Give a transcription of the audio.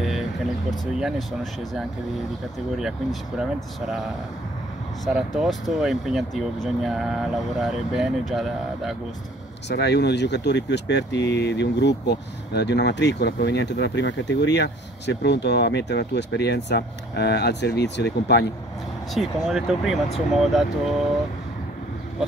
Che nel corso degli anni sono scese anche di categoria, quindi sicuramente sarà tosto e impegnativo, bisogna lavorare bene già da agosto. Sarai uno dei giocatori più esperti di un gruppo, di una matricola proveniente dalla prima categoria, sei pronto a mettere la tua esperienza al servizio dei compagni? Sì, come ho detto prima, insomma, ho